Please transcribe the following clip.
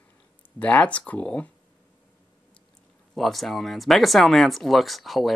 That's cool. Love Salamence. Mega Salamence looks hilarious.